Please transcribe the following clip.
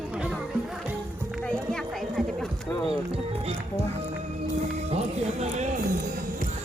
แต่ยังไม่อยากใส่หายใจไม่ออก ขอเสียงหน่อยเร็ว